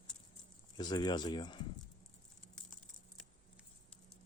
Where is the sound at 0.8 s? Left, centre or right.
Centre.